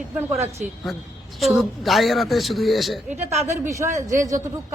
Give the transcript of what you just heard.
Treatment করাচ্ছি। শুধু দায় এড়াতে শুধু এসে। এটা তাদের বিষয়, যে যতটুকু।